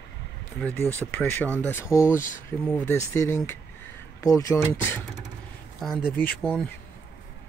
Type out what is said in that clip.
Reduce the pressure on this hose, remove the steering ball joint and the wishbone.